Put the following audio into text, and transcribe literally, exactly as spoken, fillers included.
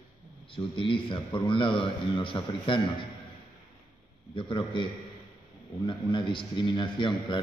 Se utiliza, por un lado, en los africanos, yo creo que una, una discriminación clara.